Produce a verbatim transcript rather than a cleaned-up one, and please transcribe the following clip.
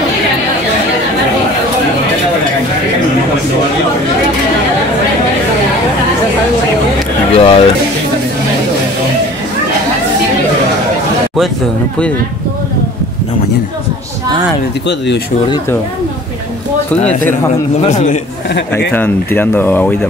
God. Puedo, no puede. No, mañana. Ah, el veinticuatro digo yo, gordito. ¿Por qué me estás grabando? No, no, no. Ahí están tirando agüita.